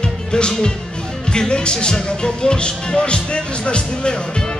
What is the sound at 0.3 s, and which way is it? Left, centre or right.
Speech, left.